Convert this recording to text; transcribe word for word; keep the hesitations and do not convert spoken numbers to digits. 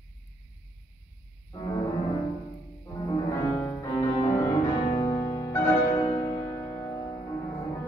(no speech)